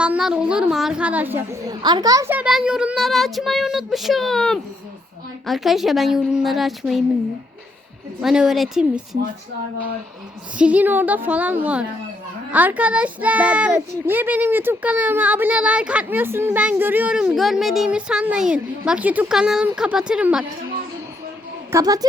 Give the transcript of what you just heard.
Olur mu arkadaşlar? Arkadaşlar, ben yorumları açmayı unutmuşum. Arkadaşlar, ben yorumları açmayı bilmiyorum. Bana öğretir misiniz? Maçlar var. Sizin orada falan var. Arkadaşlar, niye benim YouTube kanalıma abone, like atmıyorsunuz? Ben görüyorum. Görmediğimi sanmayın. Bak, YouTube kanalımı kapatırım bak. Kapatırım.